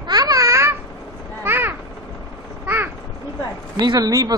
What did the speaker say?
நீ சொல்லு, நீ இப்போ.